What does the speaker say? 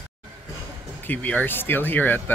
Okay, we are still here at